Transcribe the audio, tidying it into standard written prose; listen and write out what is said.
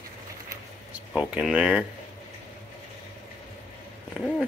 Just poke in there.